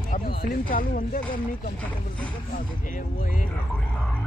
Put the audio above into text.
अभी फिल्म चालू होने, अगर नहीं कंफर्टेबल रहेगा तो आगे। ये वो ये।